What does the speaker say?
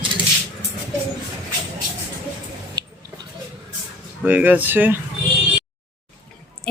হয়ে গেছে।